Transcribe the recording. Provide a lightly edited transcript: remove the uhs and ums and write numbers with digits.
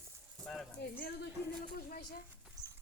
পারে না। এই নেলো তো কি নেলো কোষ ভাইসে।